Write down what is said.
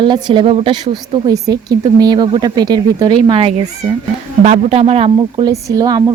আল্লাহ, ছেলে বাবুটা সুস্থ হয়েছে, কিন্তু মেয়ে বাবুটা পেটের ভিতরেই মারা গেছে। বাবুটা আমার আম্মুর কোলে ছিল, আম্মুর।